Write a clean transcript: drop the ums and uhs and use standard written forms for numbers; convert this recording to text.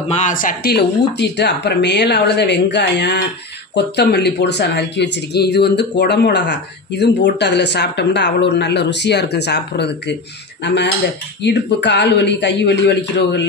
சட்டியில் ஊற்றிட்டு அப்புறம் மேலே அவ்வளோதான் வெங்காயம் கொத்தமல்லி பொடுசாக நறுக்கி வச்சுருக்கேன். இது வந்து குடமிளகா, இதுவும் போட்டு அதில் சாப்பிட்டோம்னா அவ்வளோ ஒரு நல்ல ருசியாக இருக்கும் சாப்பிட்றதுக்கு. நம்ம அந்த இடுப்பு கால் வலி கை வலி வலிக்கிறவங்க.